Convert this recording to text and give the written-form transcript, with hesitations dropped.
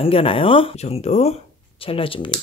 남겨놔요. 이 정도 잘라줍니다.